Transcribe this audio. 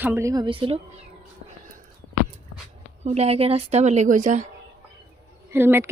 খাম বুলি ভাবিছিলোঁ। ওলাই ৰাস্তা পালেগৈ যা। হেলমেট।